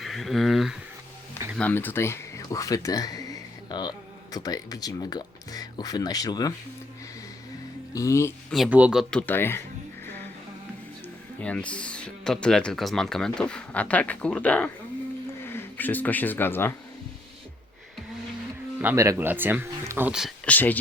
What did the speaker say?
Mamy tutaj uchwyty. O, tutaj widzimy go. Uchwyt na śruby. I nie było go tutaj. Więc to tyle tylko z mankamentów. A tak, kurde, wszystko się zgadza. Mamy regulację od 60.